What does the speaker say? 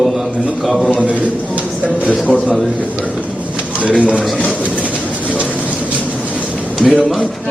ఉన్నాను నేను, కాపురం ఉండేది ఎస్కోట్ నాది చెప్పాడు. ధైర్యంగా ఉన్నాను. మీరమ్మా?